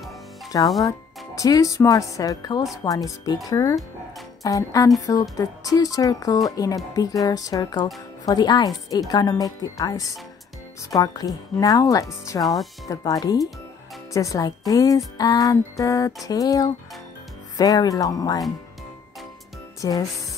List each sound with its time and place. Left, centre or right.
0.5 s speech: centre
19.8 s speech: centre